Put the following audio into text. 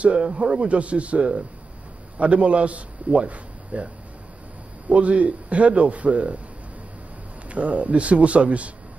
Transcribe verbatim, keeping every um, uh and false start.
Uh, Honorable Justice uh, Ademola's wife Yeah. was the head of uh, uh, the civil service.